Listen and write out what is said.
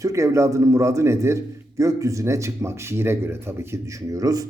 Türk evladının muradı nedir? Gökyüzüne çıkmak. Şiire göre tabii ki düşünüyoruz.